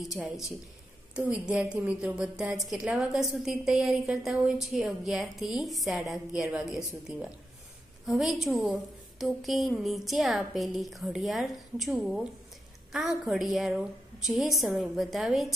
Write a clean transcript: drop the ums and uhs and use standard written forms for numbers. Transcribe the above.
જાય છે. તો વિદ્યાર્થી મિત્રો, બધા જ કેટલા વાગ્યા સુધી તૈયારી કરતા હોય છે? 11થી 11:30 વાગ્યા સુધીમાં. હવે જુઓ તો કે નીચે આપેલી ઘડિયાળ જુઓ. આ ઘડિયાળો જે સમય બતાવે.